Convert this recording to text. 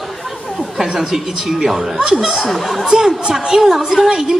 看上去一清了然。就是这样讲，因为老师刚刚已经。